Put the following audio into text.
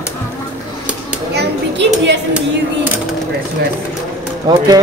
Yang bikin dia sendiri. Oke.